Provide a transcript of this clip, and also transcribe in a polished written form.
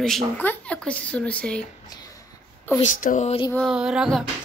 5 e queste sono 6. Ho visto tipo, raga.